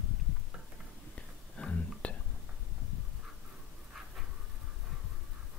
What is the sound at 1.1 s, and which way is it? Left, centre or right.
Whispering, centre.